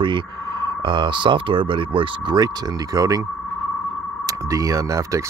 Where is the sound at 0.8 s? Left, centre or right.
Right.